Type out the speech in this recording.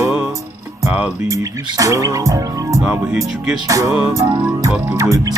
I'll leave you stuck. I will hit you, get struck. Fucking with.